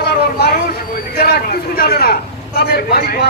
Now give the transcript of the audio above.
সাধারণ মানুষ যারা কিছু জানে না, তাদের বাড়ি ঘর।